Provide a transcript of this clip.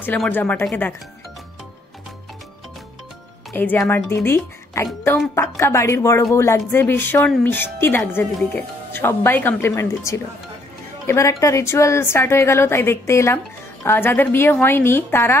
ছিলাম ওর জামাটাকে দেখা। এই যে আমার দিদি, একদম পাক্কা বাড়ির বড় বউ লাগছে, ভীষণ মিষ্টি লাগছে দিদিকে, সবাই কমপ্লিমেন্ট দিচ্ছিল। এবার একটা রিচুয়াল স্টার্ট হয়ে গেল, তাই দেখতে এলাম। যাদের বিয়ে হয়নি তারা।